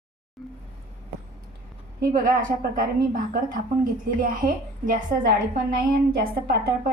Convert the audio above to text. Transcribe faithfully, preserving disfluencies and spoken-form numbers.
ही बघा, अशा प्रकारे मी भाकर थापून घेतलेली आहे. जास्त जाडी पण नाही आणि जास्त पातळ पण.